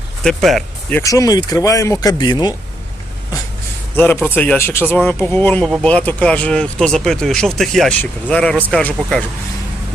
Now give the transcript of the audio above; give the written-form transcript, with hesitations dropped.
Тепер, якщо ми відкриваємо кабіну, зараз про цей ящик ще з вами поговоримо, бо багато каже, хто запитує, що в тих ящиках. Зараз розкажу, покажу.